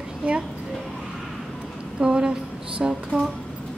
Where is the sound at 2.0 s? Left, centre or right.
Centre.